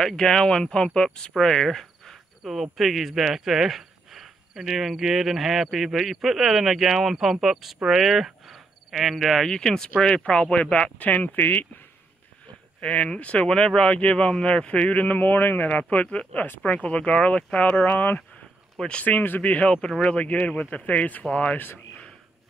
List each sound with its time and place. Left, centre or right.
0.0 s speech: centre
2.4 s speech: centre
9.5 s speech: centre; by 11.4 s left
12.8 s speech: left
18.8 s speech: centre
19.0 s speech: left
19.4 s speech: left